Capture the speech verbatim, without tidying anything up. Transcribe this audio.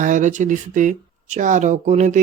बाहेरचे दिसते. चार कोणते.